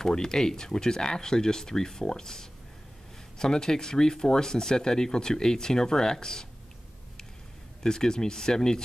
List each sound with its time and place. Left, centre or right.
0.0 s speech: centre
7.8 s speech: centre